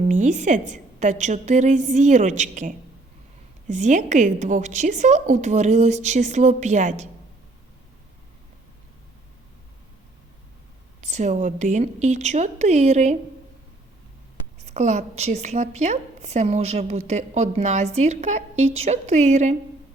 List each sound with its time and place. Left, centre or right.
0.0 s a woman's voice: right
11.0 s a woman's voice: right
14.6 s a woman's voice: right